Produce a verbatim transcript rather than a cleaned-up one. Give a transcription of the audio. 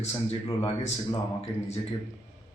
যেগুলো লাগে সেগুলো আমাকে নিজেকে।